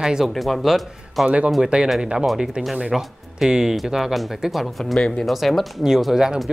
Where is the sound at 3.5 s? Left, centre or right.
Centre.